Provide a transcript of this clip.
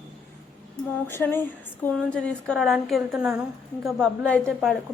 మోక్షని school నుంచి తీసుకురావడానికి వెళ్తున్నాను. ఇంకా బబ్లు అయితే పడుకు.